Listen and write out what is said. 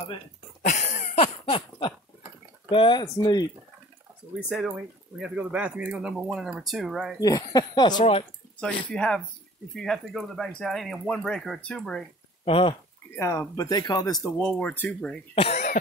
That's neat. So we say that we have to go to the bathroom, you go number one and number two, right? Yeah, that's right. So if you have to go to the back, you say, I need a one break or a two break. But they call this the World War II break.